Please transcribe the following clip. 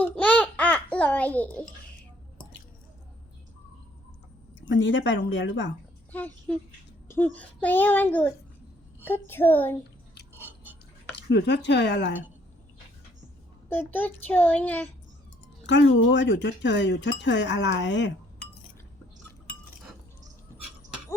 ไม่อร่อย วันนี้ได้ไปโรงเรียนหรือเปล่า วันนี้วันหยุดก็เชิญ หยุดชดเชยอะไร หยุดก็เชิญไง ก็รู้ว่าหยุดชดเชยหยุดชดเชยอะไร